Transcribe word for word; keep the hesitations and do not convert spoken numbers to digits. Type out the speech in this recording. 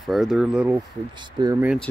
Further little experiments.